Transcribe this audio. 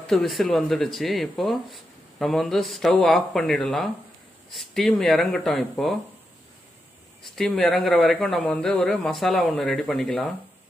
10 whistle வந்துடுச்சு. இப்போது நம்ம வந்து ஸ்டவ் ஆஃப் பண்ணிடலாம். ஸ்டீம் இறங்கட்டும். இப்போது ஸ்டீம் இறங்குற வரைக்கும் நம்ம வந்து ஒரு மசாலா ஒன்று ரெடி பண்ணிக்கலாம்.